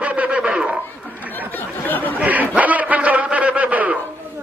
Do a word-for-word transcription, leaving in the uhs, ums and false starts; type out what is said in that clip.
భయం, మళ్ళీ పిలిచి అడుగుతారేమో భయం.